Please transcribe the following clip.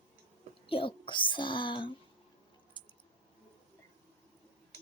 Yoksa.